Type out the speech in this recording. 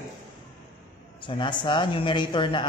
So, nasa numerator na.